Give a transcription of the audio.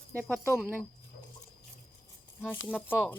ได้พอต้มหนึ่ง เฮาสิมาปอก